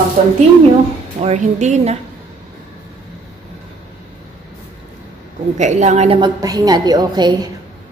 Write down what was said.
Continue or hindi na. Kung kailangan na magpahinga, di okay.